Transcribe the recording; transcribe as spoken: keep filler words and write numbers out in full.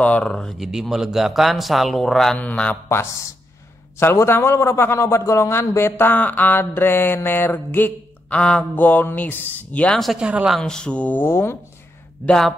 Jadi melegakan saluran napas. Salbutamol merupakan obat golongan beta adrenergik agonis yang secara langsung dapat